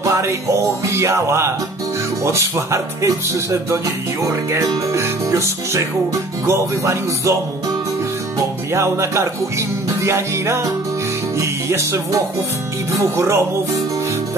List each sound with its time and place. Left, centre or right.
0.0 s speech: right
8.7 s speech: right
11.3 s music: right
12.9 s speech: right